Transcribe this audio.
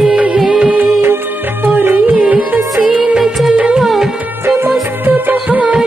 हैं। और ये हसीन जलवा, ये मस्त बहार।